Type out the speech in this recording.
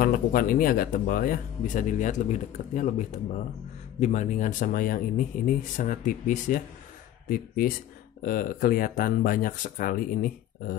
Lekukan ini agak tebal ya, bisa dilihat lebih dekat ya, lebih tebal dibandingkan sama yang ini. Ini sangat tipis ya, tipis, kelihatan banyak sekali ini.